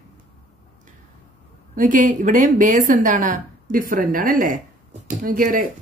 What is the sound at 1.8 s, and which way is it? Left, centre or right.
A woman's voice, right.